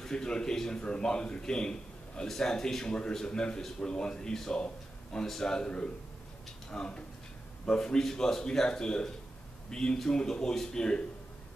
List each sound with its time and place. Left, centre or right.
0.0 s a man's voice: centre